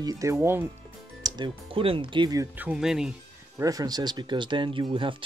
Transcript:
They couldn't give you too many references, because then you would have